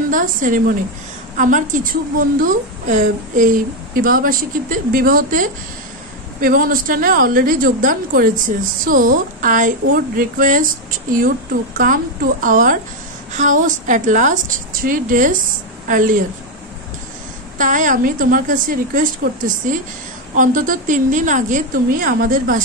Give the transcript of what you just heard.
The ceremony. আমার কিছু বন্ধু এই বিবাহবার্ষিকীতে, বিবাহ অনুষ্ঠানে অলরেডি যোগদান করেছে। So I would request you to come to our house at least 3 days earlier. তাই আমি তোমার কাছে রিকোয়েস্ট করতেছি, অন্তত 3 দিন আগে তুমি আমাদের বাসায়।